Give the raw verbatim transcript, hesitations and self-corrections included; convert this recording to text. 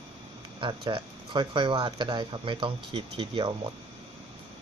อาจจะค่อยๆวาดก็ได้ครับ ไม่ต้องขีดทีเดียวหมด